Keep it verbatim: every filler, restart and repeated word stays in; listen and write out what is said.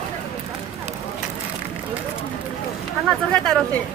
Ханга зураг даруулъя.